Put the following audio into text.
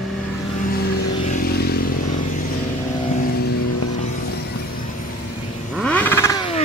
(no speech)